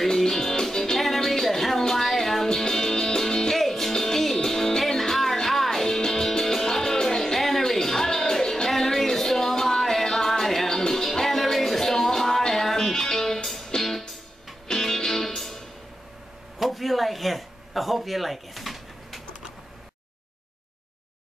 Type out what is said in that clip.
Henry the hell I am. Henri. Henry. Henry the Storm I am, I am. Henry the Storm I am. Hope you like it. I hope you like it.